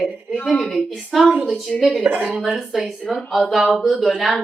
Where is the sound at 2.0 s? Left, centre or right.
Right.